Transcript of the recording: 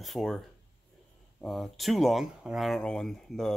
For too long, and I don't know when the